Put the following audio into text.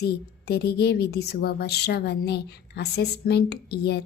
ತೆರಿಗೆ ವಿಧಿಸುವ ವರ್ಷವನ್ನೇ assessment year.